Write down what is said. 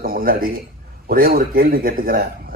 முன்னாடி ஒரே ஒரு கேள்வி கேட்டுக்கிறேன்.